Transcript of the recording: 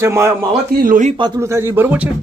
માવાથી લોહી પાતળું થાય છે, એ બરોબર છે?